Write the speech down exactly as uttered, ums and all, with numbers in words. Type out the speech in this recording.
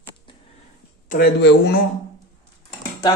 tre, due, uno.